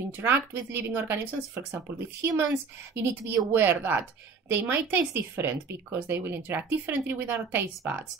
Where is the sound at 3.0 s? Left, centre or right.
Right.